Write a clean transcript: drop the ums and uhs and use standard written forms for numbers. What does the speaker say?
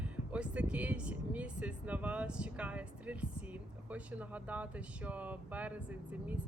Ось такий місяць на вас чекає, стрільці. Хочу нагадати, що березень — це місяць.